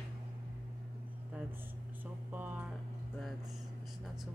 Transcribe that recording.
That's so far, it's not too